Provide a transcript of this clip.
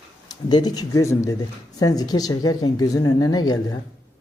Dedi ki gözüm dedi, sen zikir çekerken gözün önüne ne geldi?